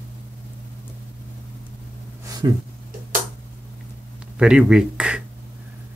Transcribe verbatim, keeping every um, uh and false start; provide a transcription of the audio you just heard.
Hmm. Very weak.